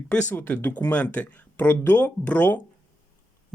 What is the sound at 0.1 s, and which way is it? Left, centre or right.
Speech, left.